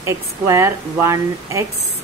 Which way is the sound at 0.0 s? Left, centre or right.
Centre.